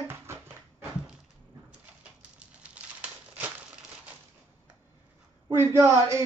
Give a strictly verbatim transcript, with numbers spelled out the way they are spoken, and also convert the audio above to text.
We've got a